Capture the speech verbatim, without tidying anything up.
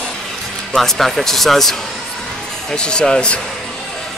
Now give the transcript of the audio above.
Last back exercise. Exercise.